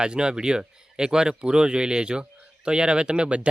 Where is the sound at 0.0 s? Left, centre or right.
Right.